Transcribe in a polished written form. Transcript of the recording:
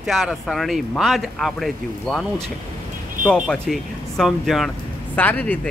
વિચારસરણીમાં જ આપણે જીવવાનું છે. તો પછી સમજણ સારી રીતે.